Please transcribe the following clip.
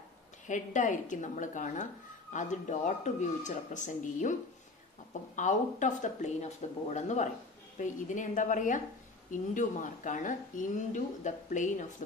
ഹെഡായിരിക്കും നമ്മൾ കാണുക. അത് ഡോട്ട് ഉപയോഗിച്ച് റെപ്രസെന്റ് ചെയ്യും. അപ്പം out of the plane of the board എന്ന് പറയും. അപ്പം ഇതിനെ എന്താ പറയുക? ഇൻറ്റു മാർക്കാണ്. Into the plane of the